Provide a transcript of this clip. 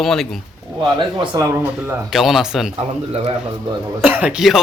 আসসালামু আলাইকুম। ওয়ালাইকুম আসসালাম রহমতুল্লাহ। কেমন আছেন? আলহামদুলিল্লাহ ভাই, আপনাদের দোয়ায় ভালো আছি। কি?